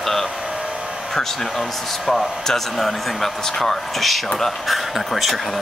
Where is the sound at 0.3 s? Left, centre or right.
Centre.